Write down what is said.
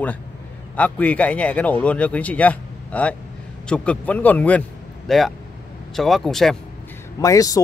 Này, ắc quy cạy nhẹ cái nổ luôn cho quý anh chị nhá. Đấy, trục cực vẫn còn nguyên. Đây ạ, cho các bác cùng xem. Máy số.